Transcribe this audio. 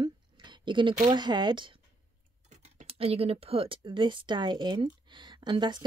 You're going to go ahead and you're going to put this die in, and that's